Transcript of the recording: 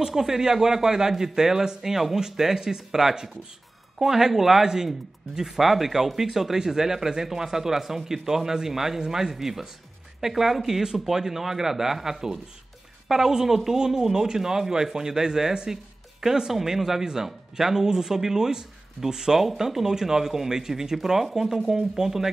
Vamos conferir agora a qualidade de telas em alguns testes práticos. Com a regulagem de fábrica, o Pixel 3 XL apresenta uma saturação que torna as imagens mais vivas. É claro que isso pode não agradar a todos. Para uso noturno, o Note 9 e o iPhone XS cansam menos a visão. Já no uso sob luz do sol, tanto o Note 9 como o Mate 20 Pro contam com um ponto